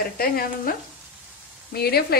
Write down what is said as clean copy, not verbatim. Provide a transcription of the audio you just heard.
വരട്ടെ. ഞാനൊന്ന് medium flame.